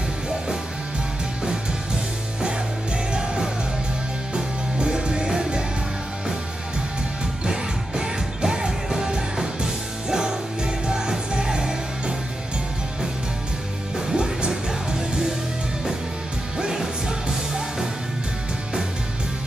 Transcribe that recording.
Have a little with me now. Yeah, hey, well, I don't give a damn. What you gonna do when it's over?